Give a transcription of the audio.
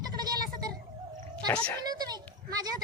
तिकडे गेला असता तर परवा तुम्ही नव्हतं तुम्ही माझ्या हातात.